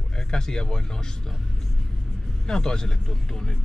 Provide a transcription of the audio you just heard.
Ei käsiä voi nostaa. Ihan toiselle tuntuu nyt.